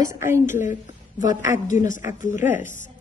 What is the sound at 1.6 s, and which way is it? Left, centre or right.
Speech, left.